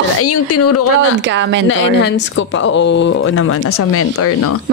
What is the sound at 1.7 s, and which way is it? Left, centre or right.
Speech, left.